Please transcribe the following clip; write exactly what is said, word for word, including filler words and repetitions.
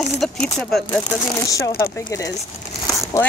This is the pizza, but that doesn't even show how big it is. Well,